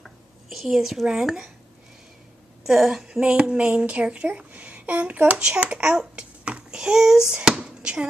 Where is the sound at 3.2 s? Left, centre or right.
Centre.